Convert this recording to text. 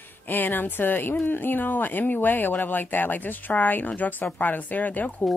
And to even, you know, an MUA or whatever like that. Like, just try, you know, drugstore products. They're cool.